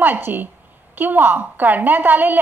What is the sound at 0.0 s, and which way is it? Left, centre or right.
A woman's voice, right.